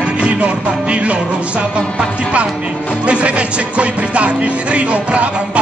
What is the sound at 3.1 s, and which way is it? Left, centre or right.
Music, right.